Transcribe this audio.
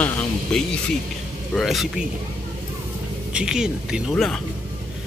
Ang basic recipe. Chicken tinola.